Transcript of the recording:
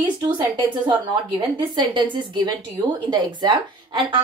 These two sentences are not given. This sentence is given to you in the exam and